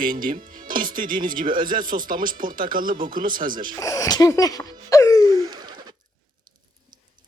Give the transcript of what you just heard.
Efendim, istediğiniz gibi özel soslamış portakallı bokunuz hazır.